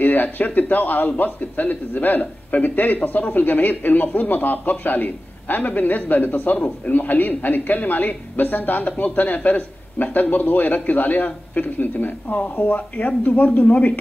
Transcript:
التيشيرت بتاعه على ال basket سله الزبالة، فبالتالي تصرف الجماهير المفروض ما تعاقبش عليه. اما بالنسبة لتصرف المحللين هنتكلم عليه، بس انت عندك نقطة ثانية يا فارس محتاج برضه هو يركز عليها، فكرة الانتماء. هو يبدو برضو ان هو.